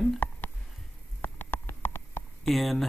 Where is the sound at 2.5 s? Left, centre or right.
Centre.